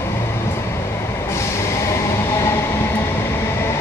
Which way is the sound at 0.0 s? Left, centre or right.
Left.